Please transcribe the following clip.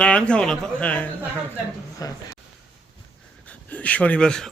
আমি খাবো না। হ্যাঁ হ্যাঁ। শনিবার।